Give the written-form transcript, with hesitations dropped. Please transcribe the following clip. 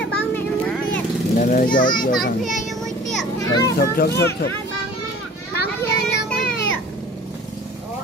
បងអ្នកមួយទៀត ណែយកយកខាង ខ្ញុំមួយទៀត ឈប់ឈប់ឈប់ឈប់ បងខ្ញុំមួយទៀត។